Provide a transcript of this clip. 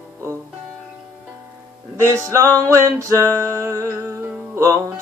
This long winter won't.